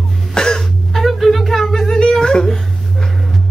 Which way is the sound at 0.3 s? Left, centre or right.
Centre.